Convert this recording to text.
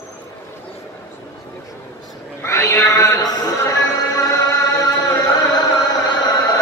حي على الصلاة.